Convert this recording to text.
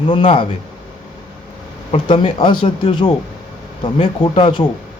ના આવે. પણ તમે અસત્ય છો, તમે ખોટા છો.